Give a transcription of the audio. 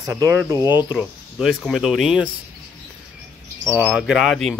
Assador, do outro, dois comedourinhos. Ó, a grade.